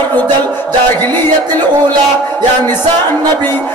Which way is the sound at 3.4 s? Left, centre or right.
Left.